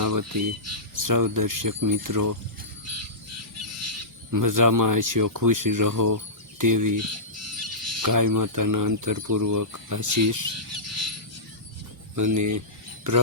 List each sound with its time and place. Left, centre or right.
0.0 s speech: right
3.8 s speech: right
10.8 s a sound: right
12.1 s speech: right